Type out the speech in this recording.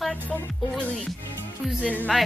Platform over the in my